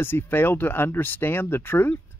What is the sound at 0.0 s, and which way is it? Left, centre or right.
Speech, left.